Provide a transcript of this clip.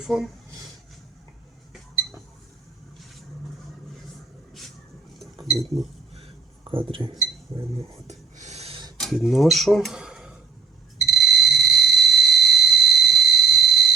Телефон. Так, видно в кадрі. Видно, от. Підношу.